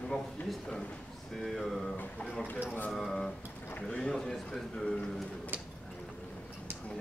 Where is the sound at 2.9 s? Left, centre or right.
Centre.